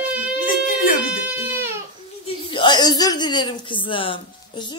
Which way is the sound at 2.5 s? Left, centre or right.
Centre.